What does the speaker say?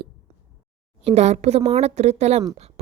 இந்த அற்புதமான திருத்தலம்.